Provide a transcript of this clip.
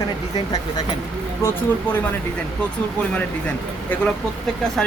এখানে ডিজাইন থাকবে, দেখেন প্রচুর পরিমাণে ডিজাইন, প্রচুর পরিমাণে ডিজাইন। এগুলো প্রত্যেকটা শাড়ি।